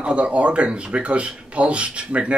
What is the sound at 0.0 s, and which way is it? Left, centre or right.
Speech, right.